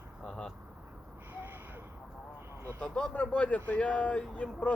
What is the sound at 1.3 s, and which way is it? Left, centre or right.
Gasp, right.